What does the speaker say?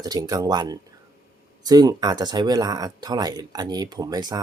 จะถึงกลางวัน ซึ่งอาจจะใช้เวลาเท่าไหร่อันนี้ผมไม่ทราบ